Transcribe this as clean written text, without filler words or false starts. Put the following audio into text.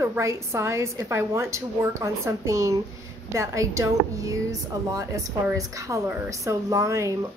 The right size if I want to work on something that I don't use a lot as far as color. So lime.